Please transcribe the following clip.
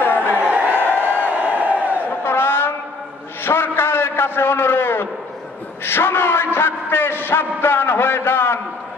হবে। সুতরাং সরকারের কাছে অনুরোধ, সময় থাকতে সাবধান হয়ে যান।